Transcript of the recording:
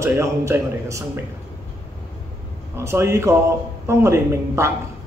罪啊控制我哋嘅生命。啊，所以呢個當我哋明白。